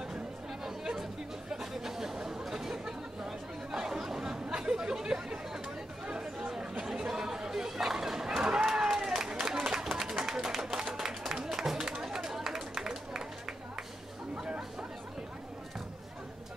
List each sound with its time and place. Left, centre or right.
0.7 s chatter: centre
8.6 s run: centre
9.9 s a sound: centre
14.3 s chatter: right